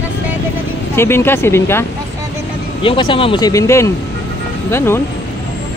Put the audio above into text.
Class 7 na din siya. 7 ka? 7 ka? Class 7 na din. Yung kasama mo, 7 din. Ganon.